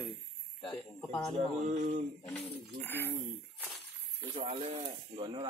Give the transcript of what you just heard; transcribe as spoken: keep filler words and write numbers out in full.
Kepalane mawon. Kuwi. Soale nggone.